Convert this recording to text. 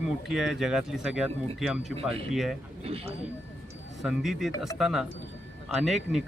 मोठी आहे, जगातली सगळ्यात मोठी आमची पार्टी आहे. संधी देत असताना अनेक.